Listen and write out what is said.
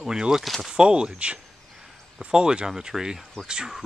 When you look at the foliage on the tree looks